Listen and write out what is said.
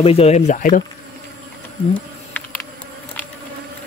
Bây giờ em giải thôi.